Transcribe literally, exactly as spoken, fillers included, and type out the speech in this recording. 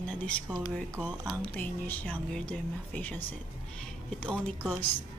Na-discover ko ang ten Years Younger Derma Facial Set. It only cost